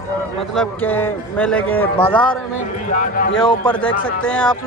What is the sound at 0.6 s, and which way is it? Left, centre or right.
A man's voice, centre.